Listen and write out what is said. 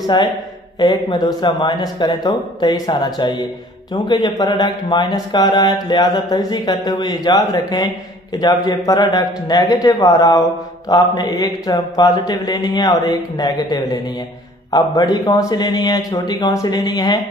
आए, एक में दूसरा माइनस करें तो 23 आना चाहिए। चूँकि ये प्रोडक्ट माइनस का आ रहा है तो लिहाजा तजज़िया करते हुए याद रखें कि जब ये प्रोडक्ट नेगेटिव आ रहा हो तो आपने एक टर्म पॉजिटिव लेनी है और एक नेगेटिव लेनी है। अब बड़ी कौन सी लेनी है, छोटी कौन सी लेनी है?